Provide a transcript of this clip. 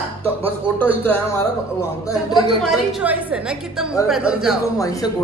तो बस ऑटो ही तो है हमारा वहाँ का। तो वो तुम्हारी चॉइस है ना कि तुम पैदल जाओ। तुम वहीं से।